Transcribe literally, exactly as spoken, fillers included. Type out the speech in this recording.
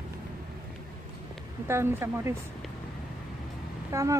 Ito, mis amores. Tama.